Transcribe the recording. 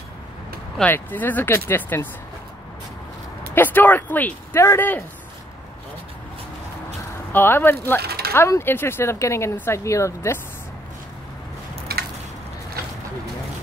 Alright, this is a good distance. Historic Fleet! There it is! Oh, I'm interested of getting an inside view of this.